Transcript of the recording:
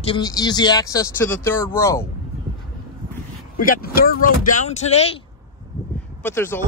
giving you easy access to the third row. We got the third row down today, but there's a